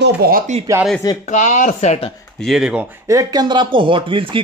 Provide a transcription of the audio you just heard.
तो बहुत ही प्यारे से कार सेट, ये देखो एक के अंदर आपको हॉट व्हील्स की।